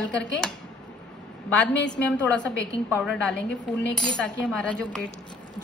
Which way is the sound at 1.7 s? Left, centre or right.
Left.